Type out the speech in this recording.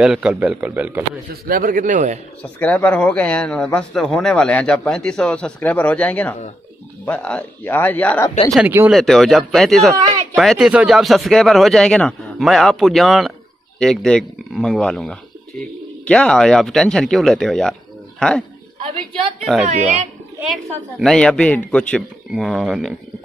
बिल्कुल बिल्कुल बिल्कुल। सब्सक्राइबर कितने हुए? सब्सक्राइबर हो गए हैं, बस तो होने वाले हैं। जब 3500 सब्सक्राइबर हो जाएंगे ना। यार आप टेंशन क्यों लेते हो? जब 3500 जब सब्सक्राइबर हो जाएंगे ना, मैं आपको जान एक देग मंगवा लूंगा। ठीक। क्या आप टेंशन क्यों लेते हो यार? हैं? अभी 3400। नहीं, अभी कुछ।